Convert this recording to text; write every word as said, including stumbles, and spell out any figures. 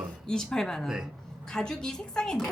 이십팔만 원. 네. 가죽이 색상이 너무